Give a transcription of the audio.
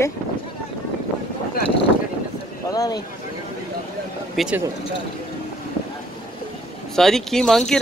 पता नहीं, पीछे से। सारी की मांग की।